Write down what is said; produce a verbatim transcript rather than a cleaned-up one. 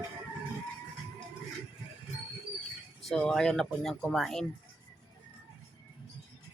So, ayaw na po niyang kumain.